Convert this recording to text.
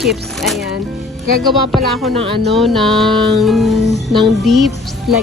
Chips, ayan. Gagawa pala ako ng ano, ng dips. Like,